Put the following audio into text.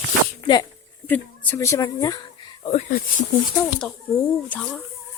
네, 잠시만요. 야, 못 나온다고. 나와.